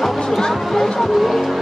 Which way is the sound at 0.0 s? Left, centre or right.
Centre.